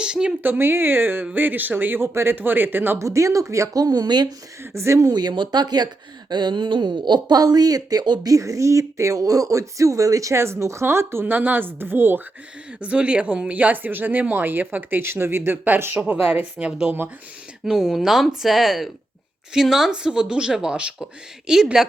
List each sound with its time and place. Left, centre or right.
0.0 s speech: centre
0.4 s speech: right
3.0 s speech: right
4.7 s speech: right
5.1 s speech: right
8.3 s speech: right
12.8 s speech: centre